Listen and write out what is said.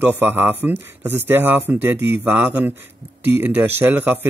Hafen. Das ist der Hafen, der die Waren, die in der Shell-Raffinerie